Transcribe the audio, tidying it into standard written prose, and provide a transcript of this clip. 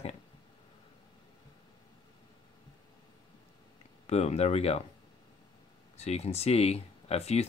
Boom, there we go. So you can see a few